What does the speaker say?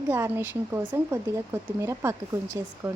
Garnishing కోసం కొద్దిగా కొత్తిమీర పక్కకు ఉంచేసుకోండి.